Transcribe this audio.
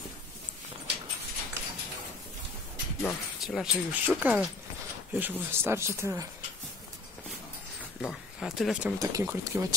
No, cielaczek już szuka, ale już mu wystarczy tyle. No, a tyle w tym takim krótkim odcinku.